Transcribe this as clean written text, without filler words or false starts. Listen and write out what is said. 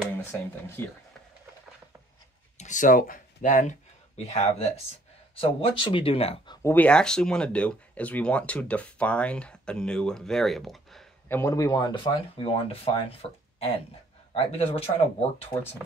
Doing the same thing here. So then we have this. So what should we do now? What we actually want to do is we want to define a new variable. And what do we want to define? We want to define for n, right? Because we're trying to work towards some